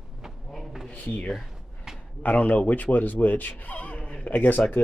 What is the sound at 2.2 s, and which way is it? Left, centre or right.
Speech, left.